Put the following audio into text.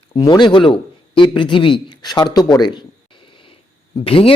মনে হলো এ পৃথিবী স্বার্থপরের। ভেঙে।